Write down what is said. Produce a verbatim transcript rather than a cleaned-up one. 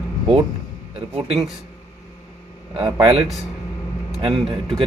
Port reporting uh, pilots and to get.